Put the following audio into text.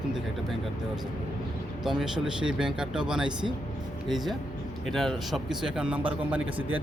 দেখে একটা bank card দেওয়ার জন্য। তো আমি আসলে সেই ব্যাংক কার্ডটাও বানাইছি। এই যে এটার সব কিছু অ্যাকাউন্ট নাম্বার কোম্পানির কাছে দিয়ে।